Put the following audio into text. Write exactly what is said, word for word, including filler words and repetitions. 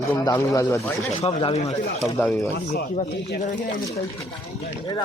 একদম দামি মাছ বাঁধিছে সব। সব দামি মাছ। সব দামি মাছ।